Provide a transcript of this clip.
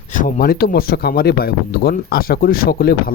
সম্মানিত মৎস্য খামারি ভাই বন্ধুগণ, আশা করি সকলে ভালো।